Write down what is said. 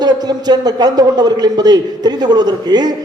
சேர்ந்து கலந்து கொண்டவர்கள் என்பதை தெரிந்து கொள்வதற்கு.